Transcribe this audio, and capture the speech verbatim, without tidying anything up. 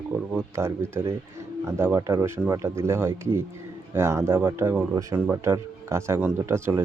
করব। তার ভিতরে আদা বাটা, রসুন বাটা দিলে হয় কি, আদা বাটা এবং রসুন বাটার কাঁচা গন্ধটা চলে।